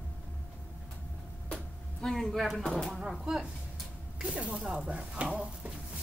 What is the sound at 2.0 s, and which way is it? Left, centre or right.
Speech, centre.